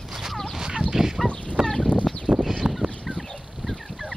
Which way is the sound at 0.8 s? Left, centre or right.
Centre.